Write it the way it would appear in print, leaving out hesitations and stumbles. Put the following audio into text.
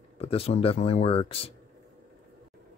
But this one definitely works.